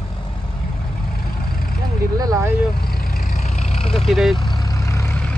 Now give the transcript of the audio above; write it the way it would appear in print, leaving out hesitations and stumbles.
ยังดินหลายๆ อยู่ มันก็สิได้